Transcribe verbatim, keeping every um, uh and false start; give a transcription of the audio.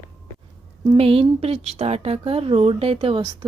Main bridge దాటాక road అయితే వస్తుంది.